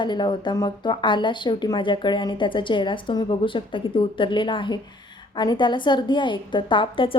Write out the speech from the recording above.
आलेला होता. मग तो आला शेवटी माझ्याकडे आणि त्याचा चेहराच तुम्ही बघू शकता किती उतरलेला आहे आणि त्याला सर्दी आहे, एक तर ताप त्याचं.